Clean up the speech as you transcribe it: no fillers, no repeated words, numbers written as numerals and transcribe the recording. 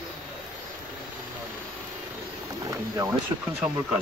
김장훈의 슬픈 선물까지.